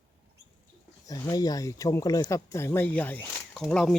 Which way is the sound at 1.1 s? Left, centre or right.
Centre.